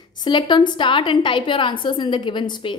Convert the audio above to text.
Select on start and type your answers in the given space.